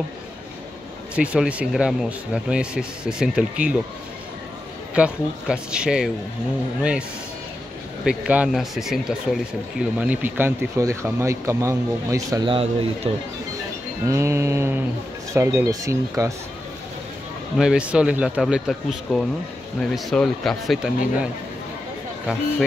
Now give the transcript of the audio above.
6 soles 100 gramos, las nueces, 60 el kilo. Caju cascheu, nuez, pecana, 60 soles el kilo. Maní picante, flor de Jamaica, mango, maíz salado y todo. Sal de los incas, 9 soles la tableta Cusco, ¿no? 9 soles, café también hay. Café.